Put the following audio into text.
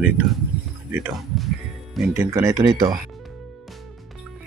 Dito. Dito. Maintain ko na ito dito.